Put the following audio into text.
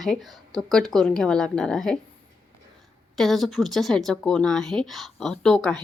आहे तो कट करून घ्यावा लागणार आहे. त्याचा जो पुढच्या साईडचा कोना आहे, टोक आहे.